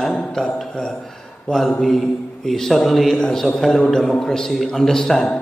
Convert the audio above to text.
That while we certainly, as a fellow democracy, understand.